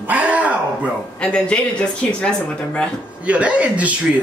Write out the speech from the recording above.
Wow, bro. And then Jada just keeps messing with them, bro. Yo, that industry